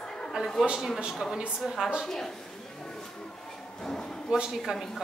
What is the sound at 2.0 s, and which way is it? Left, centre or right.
Speech, centre.